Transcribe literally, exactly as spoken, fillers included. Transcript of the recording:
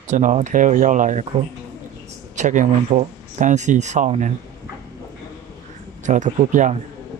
ကျွန်တော်အထဲကိုရောက်လာရခု check in ဝင်ဖို့တန်းစီစောင့်နေကျွန်တော်တခုပြမယ်။